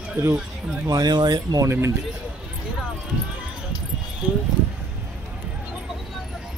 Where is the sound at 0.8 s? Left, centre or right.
Right.